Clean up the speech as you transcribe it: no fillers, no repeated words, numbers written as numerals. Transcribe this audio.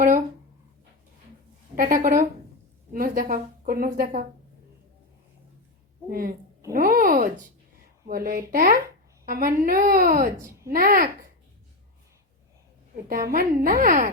করো, টাটা করো, নোজ দেখাও, নোজ দেখাও। নোজ বলো, এটা আমার নোজ, নাক, এটা আমার নাক।